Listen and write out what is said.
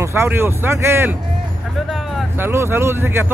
Dinosaurios. Ángel. Saludos. Saludos, saludos. Dice que a